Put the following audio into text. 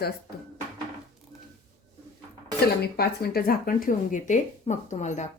असतं. चला, मी 5 मिनटं झाकण ठेवून घेते, मग तुम्हाला दाखव.